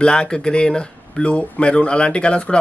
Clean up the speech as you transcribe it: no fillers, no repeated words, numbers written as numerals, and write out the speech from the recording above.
Black, green, blue, maroon అలాంటి colours కూడా.